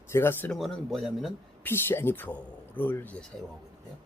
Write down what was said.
제가 쓰는 거는 뭐냐면은 PC 애니프로를 이제 사용하고 있는데요.